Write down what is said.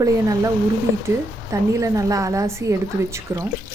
நல்லா உருவிட்டு தண்ணியில் நல்லா அலாசி எடுத்து வச்சுக்கிறோம்.